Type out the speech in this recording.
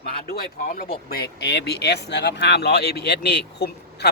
มาด้วยพร้อมระบบเบรก ABS นะครับห้ามล้อ ABS นี่คุมขับ